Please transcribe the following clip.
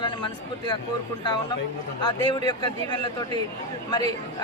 మనస్ఫూర్తిగా కోరుకుంటా ఉన్నాం. ఆ దేవుడి యొక్క దీవెనలతోటి మరి.